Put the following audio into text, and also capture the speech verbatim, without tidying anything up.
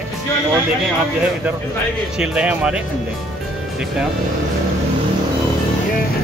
और देखें आप जो है इधर छील रहे हैं हमारे अंडे, देखते हैं आप।